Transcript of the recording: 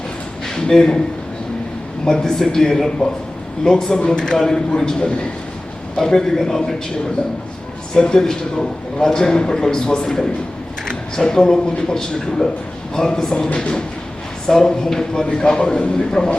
నేను మద్దిశెట్టి ఎర్రప్ప లోక్సభలోని ఖాళీని పూరించడానికి అభ్యర్థిగా నామినేట్ చేయబడ్డాను. సత్యనిష్టతో రాజ్యాంగం పట్ల విశ్వాసం కలిగి చట్టంలో పొందుపరిచినట్లుగా భారత సమగ్రతను, సార్వభౌమత్వాన్ని కాపాడగలనని ప్రమాణం.